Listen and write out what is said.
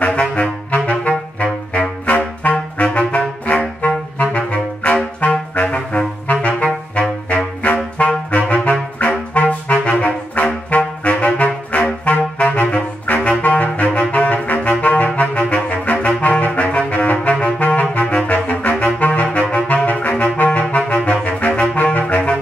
(no speech)